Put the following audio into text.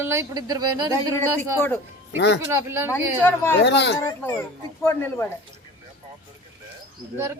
ఇప్పుడు ఇద్దరు పోయినారు, ఇద్దరు ఉన్నారు సార్. తిక్కోడు. తిక్కు నా పిల్లలకి. మంచోడు బాగా, తిక్కోడు నిలబడ.